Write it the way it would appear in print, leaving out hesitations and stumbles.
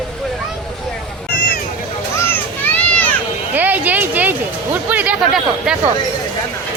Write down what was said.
এই যে এই যে এই যে হুটপুরি, দেখো দেখো দেখো।